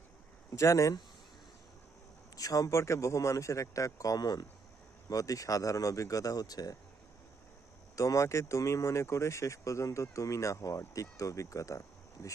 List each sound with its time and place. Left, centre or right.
0.5 s speech: left
2.3 s a man's voice: left
2.7 s speech: left
5.0 s speech: left
7.9 s speech: left